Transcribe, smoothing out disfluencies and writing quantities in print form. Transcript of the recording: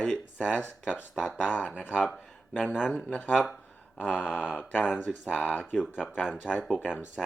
SAS กับ Stata นะครับ ดังนั้นนะครับ การศึกษาเกี่ยวกับการใช้โปรแกรม